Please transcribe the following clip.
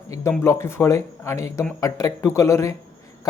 एकदम ब्लॉकी फळ आहे आणि एकदम अट्रॅक्टिव्ह कलर आहे.